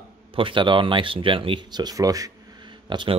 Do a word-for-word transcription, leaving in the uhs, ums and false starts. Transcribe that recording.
Push that on nice and gently so it's flush. That's gonna